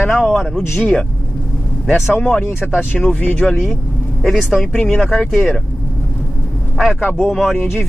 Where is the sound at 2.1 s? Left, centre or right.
Centre.